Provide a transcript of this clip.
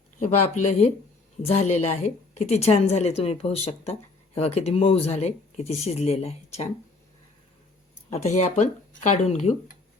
हे बा आपलं हे झालेलं आहे. किती छान झाले तुम्ही पाहू शकता. हे बघा किती मऊ झाले, किती शिजलेलं आहे छान. आता हे आपण काढून घेऊ.